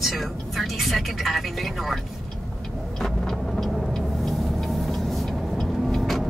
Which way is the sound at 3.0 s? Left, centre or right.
Centre.